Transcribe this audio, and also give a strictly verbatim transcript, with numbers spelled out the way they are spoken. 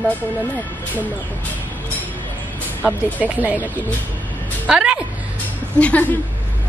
मम्मा को ना, मैं मम्मा को अब देखते हैं खिलाएगा कि नहीं। अरे।